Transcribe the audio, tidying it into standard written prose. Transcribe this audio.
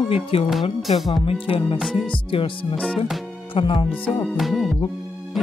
Bu videoların devamı gelmesini istiyorsanız kanalımıza abone olup.